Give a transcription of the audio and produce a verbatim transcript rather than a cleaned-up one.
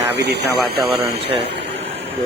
આવી રીતના વાતાવરણ છે.